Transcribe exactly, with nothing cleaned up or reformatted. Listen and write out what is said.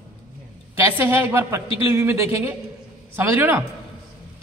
कैसे है एक बार प्रैक्टिकली व्यू में देखेंगे, समझ रहे हो ना।